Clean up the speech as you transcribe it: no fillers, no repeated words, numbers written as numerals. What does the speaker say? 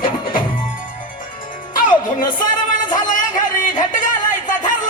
अहो धुन सरवण झालं या घरी, घट घालायचा ठरला.